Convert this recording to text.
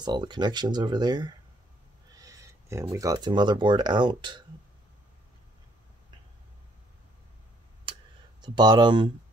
All the connections over there. And we got the motherboard out. The bottom